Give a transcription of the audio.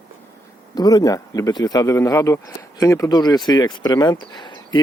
Доброго дня, любителі саду винограду. Сьогодні продовжую свій експеримент. І